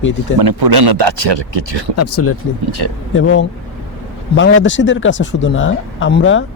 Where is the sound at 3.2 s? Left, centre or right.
Left.